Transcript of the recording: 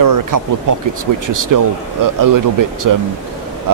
There are a couple of pockets which are still a little bit.